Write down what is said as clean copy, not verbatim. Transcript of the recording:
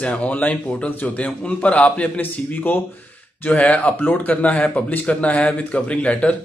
हैं, online portals जो होते हैं, उन पर आपने अपने सीवी को जो है अपलोड करना है, पब्लिश करना है with covering letter.